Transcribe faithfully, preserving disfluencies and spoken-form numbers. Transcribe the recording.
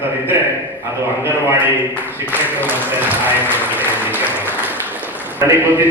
ಇದ್ರೆ ಅದು ಅಂಗನವಾಡಿ ಶಿಕ್ಷಕರು ಮತ್ತೆ ಸಹಾಯಕರು ಅಂತ ಹೇಳಲಿಕ್ಕೆ ಬಯಸ್ತೇನೆ. ನನಗೆ ಗೊತ್ತಿದ್ದ.